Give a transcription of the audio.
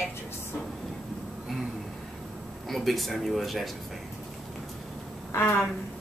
Actress. I'm a big Samuel L. Jackson fan.